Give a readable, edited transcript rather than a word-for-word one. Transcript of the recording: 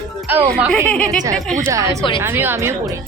ও মা, আচ্ছা, পূজা আছে। আমিও পড়ি।